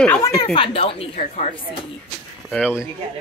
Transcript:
I wonder if I don't need her car seat. Really?